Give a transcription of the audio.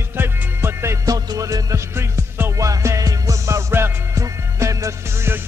Tapes, but they don't do it in the streets. So I hang with my rap group named the Serial.